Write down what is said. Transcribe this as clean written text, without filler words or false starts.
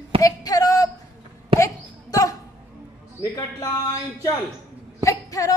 एक ठहरो, एक दो। निकट लाइन चल। एक ठहरो।